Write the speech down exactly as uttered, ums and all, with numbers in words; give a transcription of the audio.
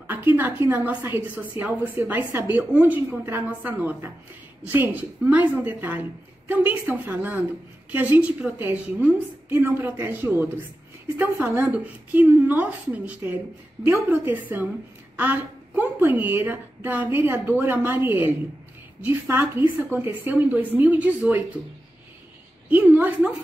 Aqui na, aqui na nossa rede social você vai saber onde encontrar nossa nota. Gente, mais um detalhe. Também estão falando que a gente protege uns e não protege outros. Estão falando que nosso ministério deu proteção à companheira da vereadora Marielle. De fato, isso aconteceu em dois mil e dezoito. E nós não